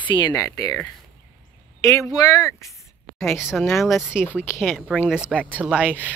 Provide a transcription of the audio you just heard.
Seeing that there. It works. Okay, so now let's see if we can't bring this back to life.